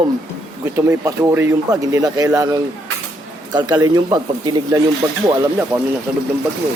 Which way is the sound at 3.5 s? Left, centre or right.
Centre.